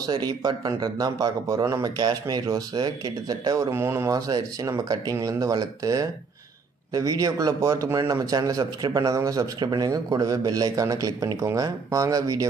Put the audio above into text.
ரோஸை repot பண்ணுறது தான் பார்க்க போகிறோம். நம்ம காஷ்மீர் ரோஸு கிட்டத்தட்ட ஒரு 3 மாதம் ஆயிடுச்சு நம்ம கட்டிங்லேருந்து வளர்த்து. இந்த வீடியோக்குள்ளே போகிறதுக்கு முன்னாடி நம்ம சேனலை சப்ஸ்கிரைப் பண்ணாதவங்க சப்ஸ்கிரைப் பண்ணிடுங்க, கூடவே பெல் ஐக்கானை கிளிக் பண்ணிக்கோங்க. வாங்க வீடியோ.